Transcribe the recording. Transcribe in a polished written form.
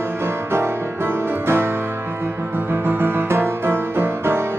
(no speech)